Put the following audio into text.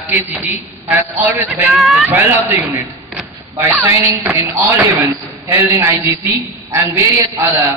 RKCT has always been the jewel of the unit by shining in all events held in IGC and various other